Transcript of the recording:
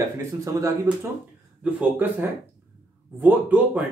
Definition समझ आ गई बच्चों। जो फोकस है वो दो पॉइंट।